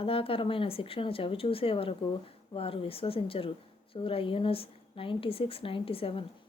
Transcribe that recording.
బాధాకరమైన శిక్షను చవిచూసే వరకు వారు విశ్వసించరు. సూరా యూనుస్ 96-97.